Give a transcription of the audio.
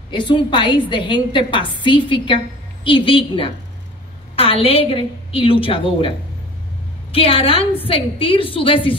Es un país de gente pacífica y digna, alegre y luchadora, que harán sentir su decisión.